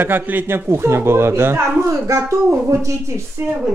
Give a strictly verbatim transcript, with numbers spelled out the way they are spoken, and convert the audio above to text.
Как летняя кухня была, да? Да, мы готовы вот эти все.